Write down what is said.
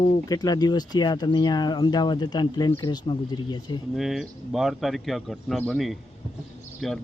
કેટલા દિવસથી આ તમે અહીંયા અમદાવાદ હતા અને પ્લેન ક્રેશમાં ગુજરી ગયા છે? અને 12 તારીખે આ ઘટના બની ત્યાર.